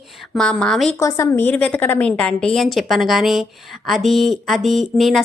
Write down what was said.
మా మామయ్య కోసం మీరు వెతకడం ఏంటంటే అని చెప్పనగానే అది అది నేను.